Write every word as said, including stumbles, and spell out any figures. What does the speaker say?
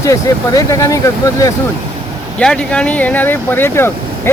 हे पर्यटकांनी गजबजले असून या ठिकाणी येणारे पर्यटक हे.